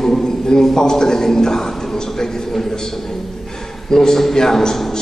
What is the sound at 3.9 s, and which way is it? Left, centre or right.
Speech, centre.